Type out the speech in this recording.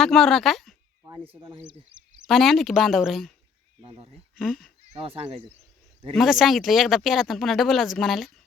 हाक मारू नका. पाणी सुद्धा नाही इथं. पाणी आणलं की बांधावर आहे. बांधावर आहे. हं? केव्हा सांगायचं घरी? मग सांगितलं एकदा प्याला तर पुन्हा डबल आज म्हणायला.